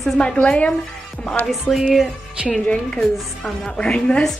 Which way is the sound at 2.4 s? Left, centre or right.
Right.